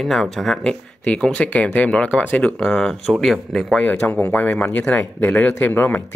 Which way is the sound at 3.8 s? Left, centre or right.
Left.